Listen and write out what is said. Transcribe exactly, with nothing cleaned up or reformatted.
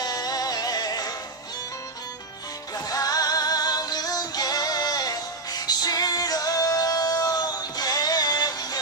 변하는 게 싫어. Yeah.